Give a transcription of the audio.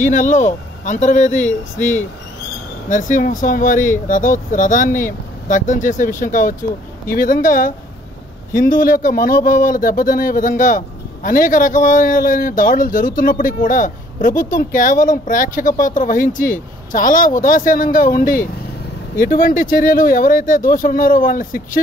ఈ నెలలో అంతర్వేది శ్రీ నరసింహస్వామి వారి రథాన్ని దగ్ధం చేసే విషయం కావచ్చు. ఈ విధంగా హిందువుల యొక్క మనోభావాలు దెబ్బతినే విధంగా అనేక రకమైన దాడులు జరుగుతున్నప్పటికీ కూడా ప్రభుత్వం కేవలం ప్రేక్షక పాత్ర వహించి చాలా ఉదాసీనంగా ఉండి ఎటువంటి చర్యలు ఎవరైతే దోషులు ఉన్నారో వాళ్ళని